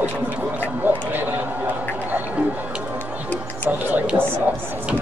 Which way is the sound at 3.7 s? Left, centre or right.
Right.